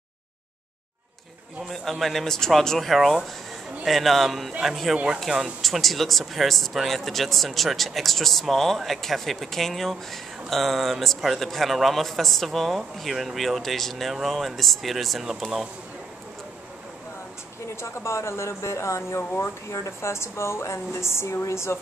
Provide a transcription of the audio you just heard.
My name is Trajal Harrell, and I'm here working on 20 Looks of Paris is Burning at the Judson Church Extra Small at Cafe Pequeno as part of the Panorama Festival here in Rio de Janeiro, and this theater is in Leblon. Can you talk about a little bit on your work here at the festival and the series of